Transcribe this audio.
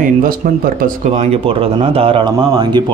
Investment பர்பஸ்க்கு வாங்கி போடுறதுனா தாராளமாக வாங்கி.